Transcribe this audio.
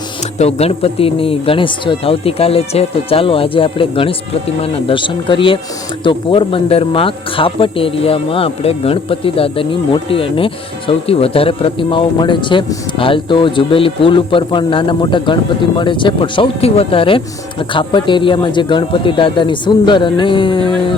તો ગણપતિની ગણેશ ચોથ આવતીકાલે છે, તો ચાલો આજે આપણે ગણેશ પ્રતિમાના દર્શન કરીએ. તો પોરબંદરમાં ખાપટ એરિયામાં આપણે ગણપતિ દાદાની મોટી અને સૌથી વધારે પ્રતિમાઓ મળે છે. હાલ તો જુબેલી પુલ ઉપર પણ નાના મોટા ગણપતિ મળે છે, પણ સૌથી વધારે ખાપટ એરિયામાં જે ગણપતિ દાદાની સુંદર અને